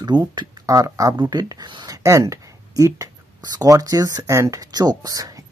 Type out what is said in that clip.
Root are uprooted and it scorches and chokes.